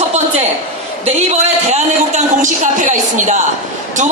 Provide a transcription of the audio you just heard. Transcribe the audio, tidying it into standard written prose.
첫 번째, 네이버에 대한애국당 공식 카페가 있습니다. 두